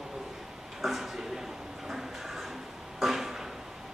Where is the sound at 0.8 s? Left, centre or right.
Centre.